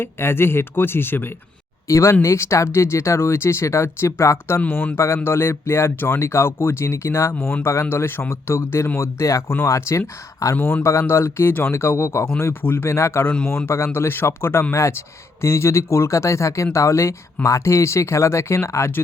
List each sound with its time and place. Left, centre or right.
0.0 s speech: left
1.9 s speech: left
7.3 s speech: left
7.6 s speech: left
10.6 s speech: left
11.0 s speech: left